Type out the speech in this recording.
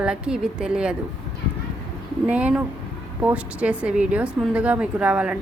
వాళ్ళకి ఇవి తెలియదు. నేను పోస్ట్ చేసే వీడియోస్ ముందుగా మీకు రావాలంటే.